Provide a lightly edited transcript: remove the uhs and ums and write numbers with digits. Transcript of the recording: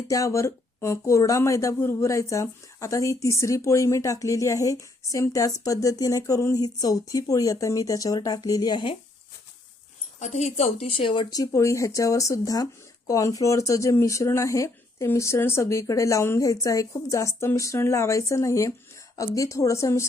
त्यावर कोरडा मैदा भुरभुरायचा. आता ही तिसरी पोळी मी टाकलेली आहे. सेम त्याच पद्धतीने करून ही चौथी पोळी आता मी त्याच्यावर टाकलेली आहे. आता ही चौथी शेवटची पोळी, ह्याच्यावर सुद्धा कॉर्नफ्लोअरचं जे मिश्रण आहे ते मिश्रण सगळीकडे लावून घ्यायचं आहे. खूप जास्त मिश्रण लावायचं नाही आहे, अगदी थोडंसं मिश्रण.